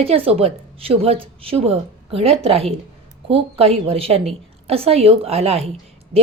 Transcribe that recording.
त्याच्यासोबत शुभच शुभ घडत राहील. खूप काही वर्षांनी असा योग आला आहे.